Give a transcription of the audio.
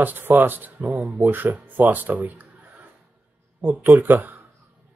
Fast, но он больше фастовый. Вот только.